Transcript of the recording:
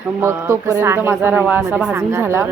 मग तोपर्यंत माझा रवा असा भाजून झाला.